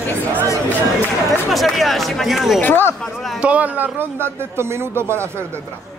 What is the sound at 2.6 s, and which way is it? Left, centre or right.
Speech, left.